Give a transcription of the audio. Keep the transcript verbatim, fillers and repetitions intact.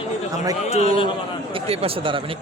আমরা একটু একটু এই পাশে দাঁড়াবেন।